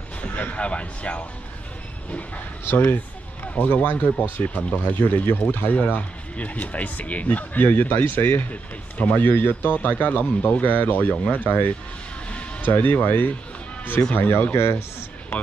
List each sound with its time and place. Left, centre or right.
0.6 s speech: left
2.6 s speech: left
4.9 s speech: left
8.9 s speech: left
9.2 s speech: left